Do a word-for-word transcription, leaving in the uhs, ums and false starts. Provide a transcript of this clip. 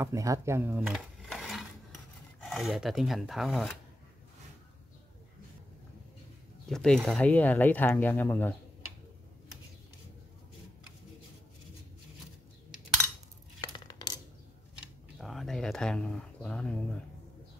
Ốc này hết ra mọi người. Bây giờ ta tiến hành tháo thôi. Trước tiên ta thấy lấy than ra nha mọi người. Đó, đây là than của nó nè mọi người.